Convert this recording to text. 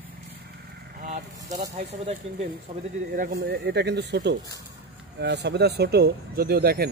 আর যারা থাই সবেদা কিনবেন, সবেদাটি এরকম, এটা কিন্তু ছোটো সবেদা ছোটো যদিও দেখেন।